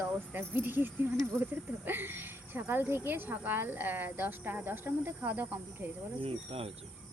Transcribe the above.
অবস্থা, বিড়ি কিস্তি মানে বোঝো তো। সকাল থেকে সকাল 10টার মধ্যে খাওয়া দাওয়া কমপ্লিট হয়ে গেছে, বলো? তা হয়েছে।